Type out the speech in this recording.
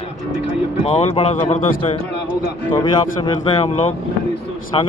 माहौल बड़ा ज़बरदस्त है। तो अभी आपसे मिलते हैं हम लोग।